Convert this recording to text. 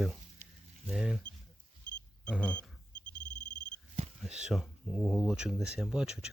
Де він? Ага. Ось все, уголочок десь я бачу.